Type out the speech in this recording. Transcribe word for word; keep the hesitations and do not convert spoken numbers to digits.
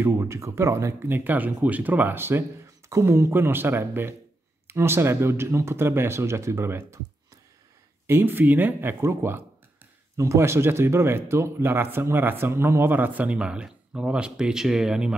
Chirurgico, però nel, nel caso in cui si trovasse, comunque non sarebbe, non sarebbe, non potrebbe essere oggetto di brevetto. E infine, eccolo qua, non può essere oggetto di brevetto la razza, una razza, una nuova razza animale, una nuova specie animale.